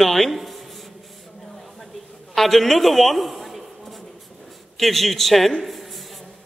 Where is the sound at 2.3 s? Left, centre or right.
Centre.